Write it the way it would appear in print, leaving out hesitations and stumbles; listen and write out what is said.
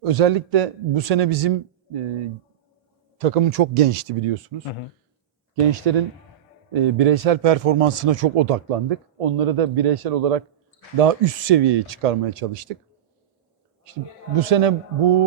Özellikle bu sene bizim takımın çok gençti biliyorsunuz. Gençlerin bireysel performansına çok odaklandık. Onları da bireysel olarak daha üst seviyeye çıkarmaya çalıştık. İşte bu sene bu